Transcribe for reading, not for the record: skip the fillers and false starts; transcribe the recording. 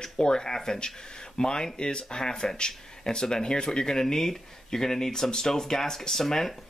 Or a half inch. Mine is a half inch. And so then here's what you're going to need. You're going to need some stove gasket cement.